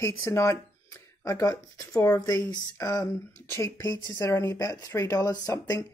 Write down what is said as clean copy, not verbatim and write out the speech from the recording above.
Pizza night. I got 4 of these cheap pizzas that are only about $3 something.